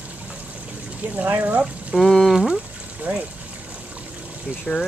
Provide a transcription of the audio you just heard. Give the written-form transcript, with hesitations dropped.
Getting higher up? Mm-hmm. Great. He sure